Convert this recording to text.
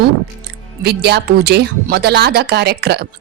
ವಿದ್ಯಾಪೂಜೆ ಮೊದಲಾದ.